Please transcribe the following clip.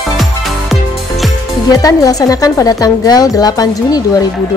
Kegiatan dilaksanakan pada tanggal 8 Juni 2025.